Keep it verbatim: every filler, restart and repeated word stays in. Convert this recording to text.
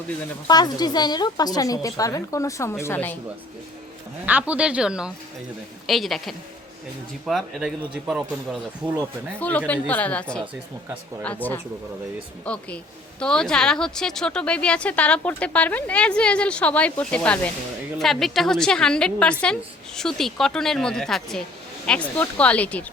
ডিজাইনের পাঁচ ডিজাইনেরও পাঁচটা নিতে পারবেন, কোনো সমস্যা নাই। আপুদের জন্য। এই যে দেখেন। এই যে দেখেন। এই যে জিপার, এটা কিন্তু জিপার ওপেন করা যায়, ফুল ওপেন। Full open করা যাচ্ছে। করা আছে, স্মুথ কাজ করা, এটা বড় ছোট করা যায় স্মুথ। ওকে, তো যারা হচ্ছে ছোট বেবি আছে তারা পড়তে পারবেন, অ্যাজ ইউজুয়াল সবাই পড়তে পারবেন। পারবে। এগুলো ফ্যাব্রিকটা হচ্ছে হান্ড্রেড পার্সেন্ট সুতি, কটনের মধ্যে থাকছে, এক্সপোর্ট কোয়ালিটির।